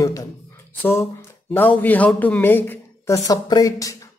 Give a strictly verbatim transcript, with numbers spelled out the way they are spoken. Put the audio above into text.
Newton. So now we have to make the separate.